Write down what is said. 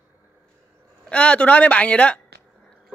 Tôi nói mấy bạn vậy đó.